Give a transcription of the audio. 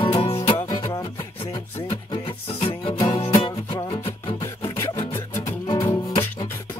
Old struggle drum, same, same, yeah, it's the same old struggle drum.